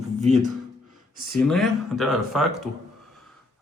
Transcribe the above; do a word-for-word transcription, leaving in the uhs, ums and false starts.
Від стіни для ефекту.